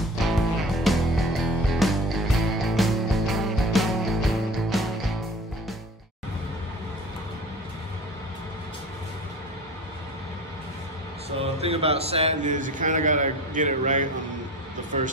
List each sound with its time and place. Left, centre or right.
0.2 s music: centre
11.2 s a man's voice: right